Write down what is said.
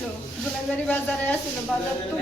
জোলাইবাড়ি বাজারে আসছিল, বাজার তো।